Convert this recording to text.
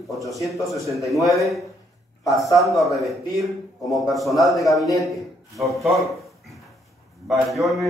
869, pasando a revestir como personal de gabinete. Doctor Bayone.